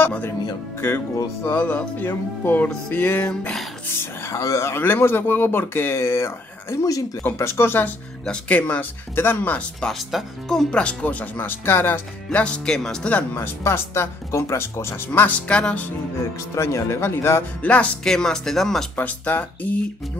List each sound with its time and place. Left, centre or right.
0.0 s music: left
0.7 s speech: left
4.4 s speech: left
4.7 s speech: left
7.2 s speech: left
8.3 s speech: centre
9.8 s speech: centre
10.7 s speech: centre
13.3 s speech: left
15.2 s speech: centre
16.5 s speech: left
17.6 s speech: centre
18.0 s speech: centre
18.9 s speech: left